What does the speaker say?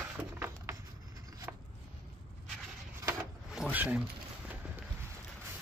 What a shame.